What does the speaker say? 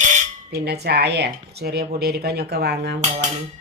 പിന്നെ ചായ, ചെറിയ പൊടിയരിക്കഞ്ഞൊക്കെ വാങ്ങാൻ പോവാൻ.